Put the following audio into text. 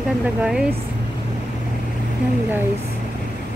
Ganda guys. Yan guys.